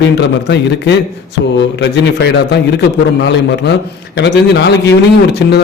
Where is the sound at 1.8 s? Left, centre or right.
Left.